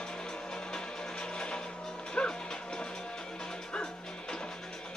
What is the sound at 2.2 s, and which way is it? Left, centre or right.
Music, left.